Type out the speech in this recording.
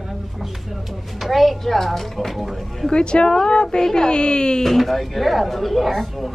Great job. Good job, baby. You're a leader.